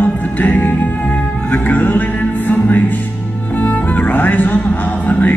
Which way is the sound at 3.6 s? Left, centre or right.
Left.